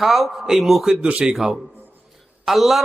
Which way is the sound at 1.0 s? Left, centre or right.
Centre.